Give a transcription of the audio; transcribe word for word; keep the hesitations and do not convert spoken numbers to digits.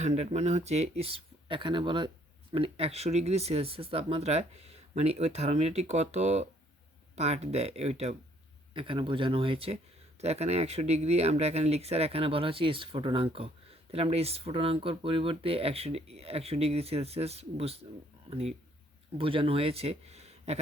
Hundred মানে হচ্ছে এখানে বলা মানে একশো ডিগ্রি সেলসিয়াস তাপমাত্রায় মানে ওই থার্মোমিটারটি কত পাঠ দেয়, ওইটা এখানে বোঝানো হয়েছে। তো এখানে একশো ডিগ্রি আমরা এখানে লিখছি, আর এখানে বলা হচ্ছে স্ফুটনাঙ্ক। তাহলে আমরা স্ফুটনাঙ্কর পরিবর্তে একশো একশো ডিগ্রি সেলসিয়াস মানে বোঝানো হয়েছে।